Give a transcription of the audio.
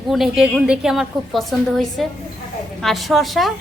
এই বেগুন দেখে আমার খুব পছন্দ হয়েছে। আর শসা।